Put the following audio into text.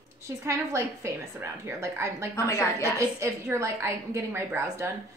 She's kind of like famous around here. Like I'm like, oh my god, yes. Like if you're like, I'm getting my brows done,